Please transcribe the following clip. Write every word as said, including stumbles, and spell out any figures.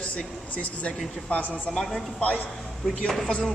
Se vocês quiserem que a gente faça nessa máquina, a gente faz, porque eu tô fazendo.